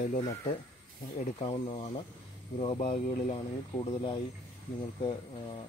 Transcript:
നട്ട് എടുക്കാവുന്നതാണ്. ഗ്രോ ബാഗുകളിലാണെങ്കിൽ കൂടുതലായി നിങ്ങൾക്ക്.